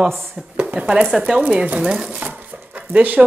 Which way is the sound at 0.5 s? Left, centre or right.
Right.